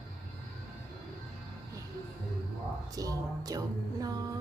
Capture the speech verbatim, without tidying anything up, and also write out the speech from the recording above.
จิ้งจกน้